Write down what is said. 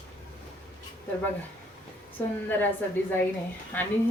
तर बघा, सुंदर असं डिझाईन आहे आणि.